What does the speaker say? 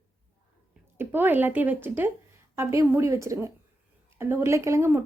இப்போது எல்லாத்தையும் வச்சுட்டு அப்படியே மூடி வச்சுருங்க. அந்த உருளைக்கிழங்கு.